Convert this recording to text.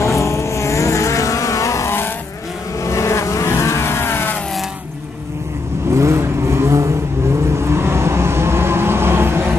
(no speech)